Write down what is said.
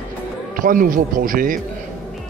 Trois nouveaux projets.